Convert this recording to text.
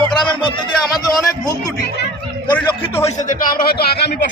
প্রোগ্রামের মধ্যে দিয়ে আমাদের অনেক ভুল ত্রুটি পরিলক্ষিত হয়েছে, যেটা আমরা হয়তো আগামী।